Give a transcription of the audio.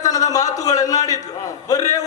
ಮಾತುಗಳನ್ನಾಡಿದ್ಲು. ಬರೇ.